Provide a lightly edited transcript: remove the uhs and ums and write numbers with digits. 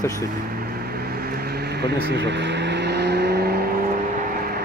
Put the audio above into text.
Штуки. Прикольний сніжок.